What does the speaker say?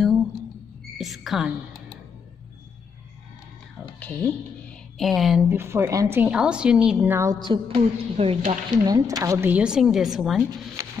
Scan. Okay, and before anything else, you need now to put your document. I'll be using this one.